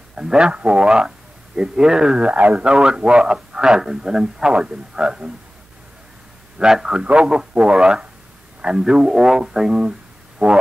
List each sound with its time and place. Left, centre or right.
0.1 s a man's voice: centre
2.3 s speech: right
6.6 s speech: centre
7.0 s speech: right
10.4 s music: right